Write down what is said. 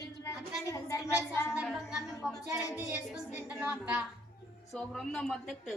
అక్క, నీ పుట్టినరోజు సందర్భంగా మేము పప్పుచారు అయితే చేసుకుని తింటున్నాం అక్క. సూపర్ ఉందా మొత్తం.